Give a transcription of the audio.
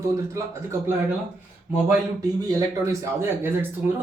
ತೊಗೊಂಡಿರ್ತಲ್ಲ, ಅದಕ್ಕೆ ಅಪ್ಲೈ ಆಗಲ್ಲ. Mobile, TV, electronics ಯಾವುದೇ ಗ್ಯಾಜೆಟ್ಸ್ ತೊಗೊಂಡ್ರು.